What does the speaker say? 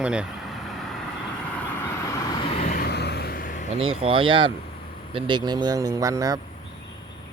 มาเนี่ย วันนี้ขออนุญาตเป็นเด็กในเมือง1 วันนะครับ